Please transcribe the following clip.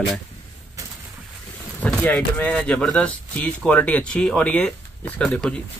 है। सर ये आइटम है जबरदस्त चीज, क्वालिटी अच्छी। और ये इसका देखो जी।